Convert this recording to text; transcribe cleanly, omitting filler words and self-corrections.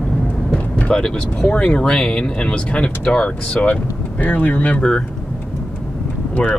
But it was pouring rain and was kind of dark, so I barely remember where it